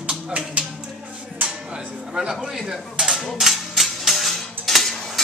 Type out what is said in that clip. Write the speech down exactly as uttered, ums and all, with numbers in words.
Ok. Una bella pulita.